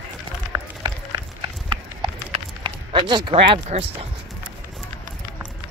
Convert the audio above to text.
I just grabbed Krista.